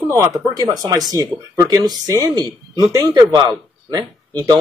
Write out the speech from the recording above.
notas. Por que só mais 5? Porque no semi não tem intervalo, né? Então